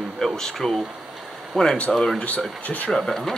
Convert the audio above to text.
It'll scroll one end to the other and just sort of jitter it a bit. I'm not